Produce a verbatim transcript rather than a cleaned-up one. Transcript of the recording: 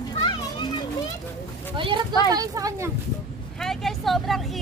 O, hirap daw tayo sa kanya. Hi guys, sobrang.